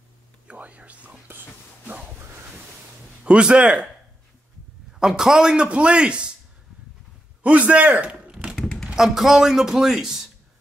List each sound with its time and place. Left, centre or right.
0.5 s whispering: right
3.3 s speech: centre
4.9 s speech: centre
7.4 s a man's voice: right; by 10.2 s centre